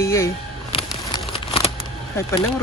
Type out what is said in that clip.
ឯងហើយប៉ុណ្ណឹង។